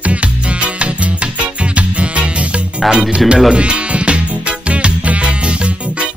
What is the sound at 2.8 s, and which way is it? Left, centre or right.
Music, centre.